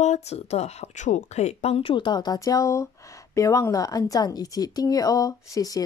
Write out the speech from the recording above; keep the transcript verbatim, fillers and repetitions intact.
瓜子的好处可以帮助到大家哦。别忘了按赞以及订阅哦，谢谢。